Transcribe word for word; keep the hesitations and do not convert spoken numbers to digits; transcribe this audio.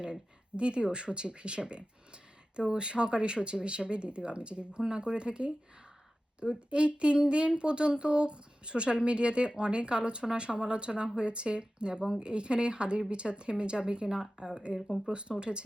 দ্বিতীয় সচিব হিসেবে, তো সহকারী সচিব হিসেবে দ্বিতীয়, আমি যদি ভুল না করে থাকি। তো এই তিন দিন পর্যন্ত সোশ্যাল মিডিয়াতে অনেক আলোচনা সমালোচনা হয়েছে এবং এইখানে হাদির বিচার থেমে যাবে কিনা এরকম প্রশ্ন উঠেছে।